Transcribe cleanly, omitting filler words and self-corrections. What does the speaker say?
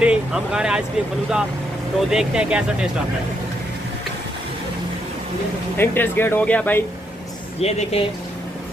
हम खा रहे हैं आइसक्रीम फलूदा, तो देखते हैं कैसा टेस्ट आता है। एंट्रेंस गेट हो गया भाई, ये देखें।